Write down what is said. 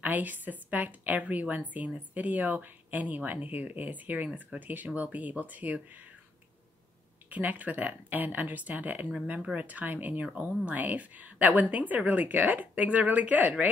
I suspect everyone seeing this video, anyone who is hearing this quotation, will be able to connect with it and understand it and remember a time in your own life that when things are really good, things are really good, right?